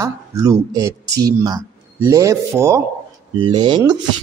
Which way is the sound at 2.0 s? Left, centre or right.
Centre.